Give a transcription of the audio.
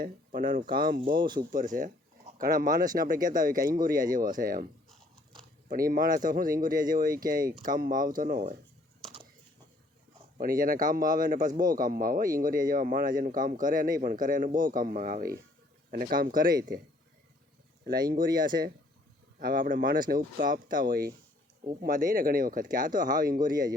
પણ આનું કામ બહુ સુપર છે. ઘણા માણસને આપણે કહેતા હોય કે આ ઇંગોરિયા જેવો છે એમ, પણ એ માણસ તો શું છે, ઇંગોરિયા જેવો એ ક્યાંય કામમાં આવતો ન હોય, પણ એ જેના કામમાં આવે ને પાછું બહુ કામમાં આવે. ઇંગોરિયા જેવા માણસ જેનું કામ કરે નહીં, પણ કરે એનું બહુ કામમાં આવે અને કામ કરે તે. એટલે આ ઇંગોરિયા છે. હવે આપણે માણસને ઉપમા આપતા હોય, ઉપમા દઈએ ને ઘણી વખત કે આ તો હાવ ઇંગોરિયા જેવો.